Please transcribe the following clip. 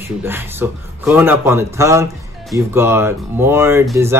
Sugar. So going up on the tongue, you've got more design.